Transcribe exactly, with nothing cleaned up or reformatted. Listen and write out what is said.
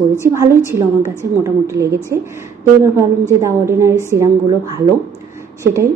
করেছি, ভালোই ছিল, আমার কাছে মোটামুটি লেগেছে। তো এবার ভাবলাম যে the ordinary সিরামগুলো ভালো, সেটাই।